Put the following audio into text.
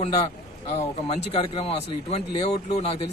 ఒక మంచి కార్యక్రమం. అసలు ఇటువంటి లేఅవుట్లు నాకు తెలిసి.